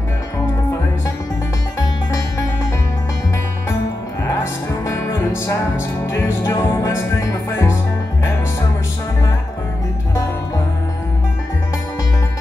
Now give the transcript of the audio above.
Across my face. I still my running silence, tears of joy might stain my face, and the summer sun might burn me till I'm blind.